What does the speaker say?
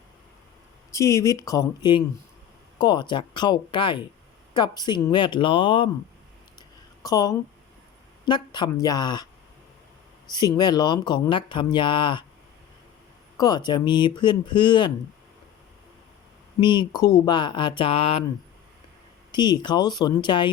ชีวิตของเอ็งก็จะเข้าใกล้กับสิ่งแวดล้อมของนักทำยา สิ่งแวดล้อมของนักทำยา ก็จะมีเพื่อนๆ มีครูบาอาจารย์ ที่เขาสนใจ